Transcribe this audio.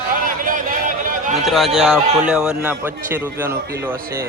મિત્રો, આજે આ ફુલેવરના 25 રૂપિયાનો કિલો છે.